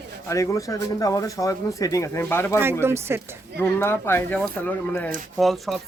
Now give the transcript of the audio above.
আর এগুলোর সাথে কিন্তু আমাদের সবাই কোনো সেটিং আছে, আমি বারবার বলে দিচ্ছি। একদম সেট। রন্না, পায়জামা, সালোয়ার, মানে ফল সব।